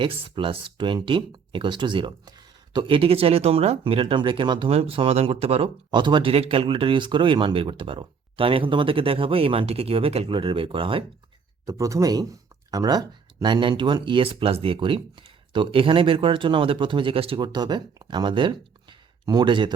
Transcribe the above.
X plus 20 equals to 0। তো এটিকে চাইলে তোমরা মিডল টার্ম ব্রেকের মাধ্যমে সমাধান করতে পারো, অথবা direct calculator use করেও এর মান বের করতে পারো। তো আমি এখন তোমাদেরকে দেখাবো এই মানটিকে কীভাবে ক্যালকুলেটর বের করা হয়। তো প্রথমেই আমরা 991 ES plus দিয়ে করি। তো এখানে বের করার জন্য আমাদের প্রথমে যে কাজটি করতে হবে, আমাদের মোডে যেতে।